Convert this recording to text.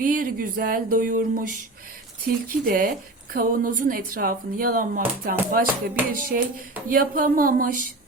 Bir güzel doyurmuş. Tilki de kavanozun etrafını yalamaktan başka bir şey yapamamış.